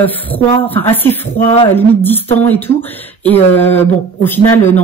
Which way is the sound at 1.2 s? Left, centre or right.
Centre.